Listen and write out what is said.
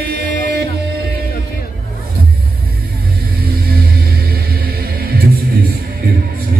This is Sri.